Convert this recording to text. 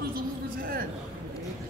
Head.